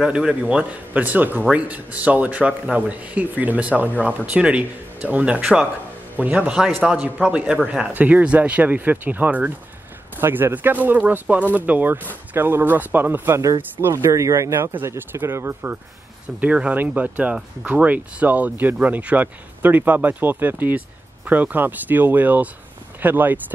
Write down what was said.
Out, do whatever you want, but it's still a great, solid truck, and I would hate for you to miss out on your opportunity to own that truck when you have the highest odds you've probably ever had. So here's that Chevy 1500. Like I said, it's got a little rust spot on the door. It's got a little rust spot on the fender. It's a little dirty right now because I just took it over for some deer hunting, but great, solid, good running truck. 35 by 1250s, Pro Comp steel wheels, headlights,